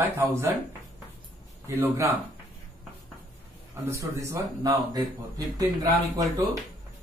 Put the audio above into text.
1000 kilogram. Understood this one? Now therefore 15 gram equal to